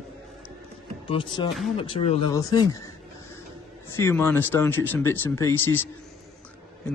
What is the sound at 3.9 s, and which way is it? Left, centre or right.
Speech, centre.